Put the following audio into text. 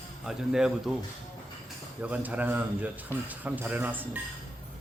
아주 내부도 여간 잘 해놨는데 참 잘 해놨습니다.